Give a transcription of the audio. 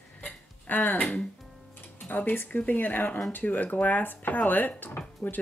I'll be scooping it out onto a glass palette, which